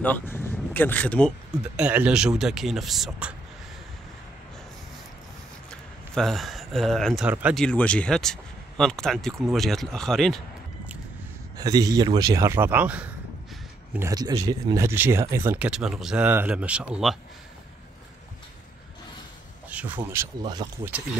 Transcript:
كنخدموا بأعلى جوده كاينه في السوق. فعندها أربعة ديال الواجهات، غنقطع عندكم الواجهات الآخرين. هذه هي الواجهة الرابعة. من هاد الجهة أيضا كتبان غزاله ما شاء الله. شوفوا ما شاء الله لا قوة الا.